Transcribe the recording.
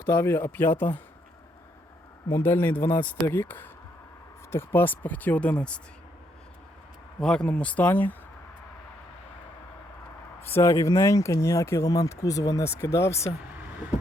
Octavia A5, модельний 12 рік, в техпаспорті 11. В гарному стані. Вся рівненька, ніякий елемент кузова не скидався.